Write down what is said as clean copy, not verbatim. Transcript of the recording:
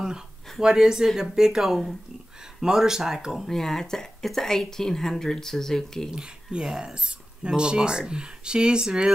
What is it? A big old motorcycle. Yeah, it's a 1800 Suzuki. Yes. And Boulevard. She's really.